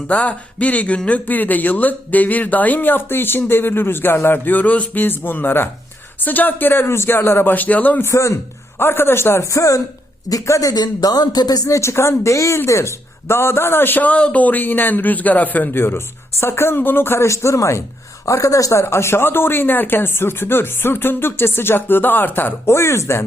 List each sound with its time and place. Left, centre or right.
0.1 s speech: centre
8.0 s a man's voice: left
10.8 s speech: left